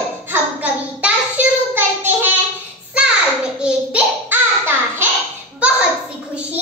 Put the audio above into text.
हम कविता शुरू करते हैं। साल में एक दिन आता है, बहुत सी खुशी।